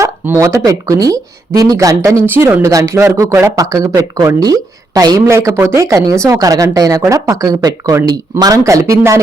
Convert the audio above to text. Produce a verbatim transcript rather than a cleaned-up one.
మూత పెట్టుకుని దీన్ని గంట నుంచి రెండు గంటల వరకు కూడా పక్కకు పెట్టుకోండి. టైం లేకపోతే కనీసం ఒక అరగంట అయినా కూడా పక్కకు పెట్టుకోండి. మనం కలిపిన దాని.